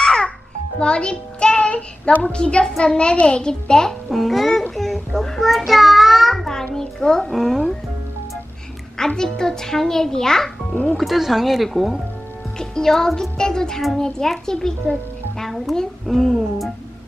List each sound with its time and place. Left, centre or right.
0.0 s babbling: centre
0.7 s a child's voice: centre
4.1 s babbling: centre
4.7 s a sound: centre
5.7 s child singing: centre
6.7 s a sound: centre
7.3 s a child's voice: centre
8.9 s a child's voice: centre
10.7 s speech: left
11.0 s a child's voice: centre
16.2 s music: centre